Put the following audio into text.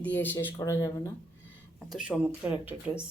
দিয়ে শেষ করা যাবে না, এত চমৎকার একটা ড্রেস।